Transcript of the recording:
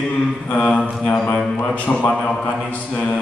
Ja, beim Workshop waren wir auch gar nicht.